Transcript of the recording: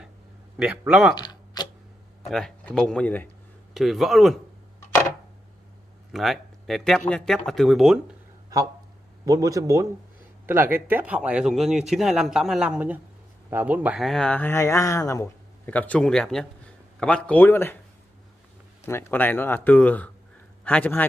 Đẹp lắm ạ. Đây, cái bông nó nhìn này, chưa bị vỡ luôn. Đấy, để tép nhé, tép là từ 14 họng 44.4, tức là cái tép họng này dùng cho như 925 825 nhá. Và 4722A là một. Cái cặp chung đẹp nhá. Cặp bát cối nữa đây. Đấy, con này nó là từ 2.2.